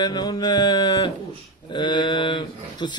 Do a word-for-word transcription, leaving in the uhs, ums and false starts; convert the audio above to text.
Un eh,